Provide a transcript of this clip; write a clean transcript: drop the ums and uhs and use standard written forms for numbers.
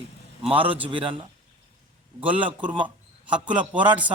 మారోజు వీరన్న, గొల్ల కుర్మ హక్కుల పోరాట.